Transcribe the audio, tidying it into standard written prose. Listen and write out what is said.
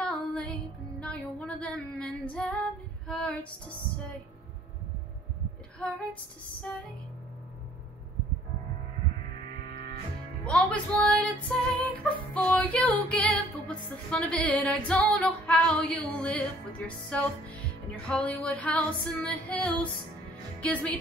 LA, but now you're one of them, and damn, it hurts to say. It hurts to say. You always want to take before you give, but what's the fun of it? I don't know how you live with yourself and your Hollywood house in the hills. Gives me